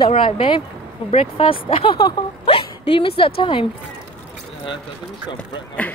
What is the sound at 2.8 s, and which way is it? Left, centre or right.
Speech, left.